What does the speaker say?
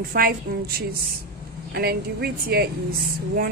5 inches, and then the width here is 1.